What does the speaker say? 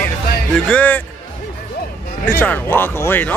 You good? He trying to walk away.